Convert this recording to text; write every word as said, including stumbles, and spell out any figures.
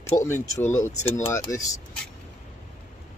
Put them into a little tin like this.